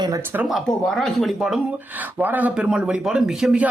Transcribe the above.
நட்சத்திரம். அப்போ வாராகி வழிபாடும் வாராக பெருமாள் வழிபாடும் மிக மிக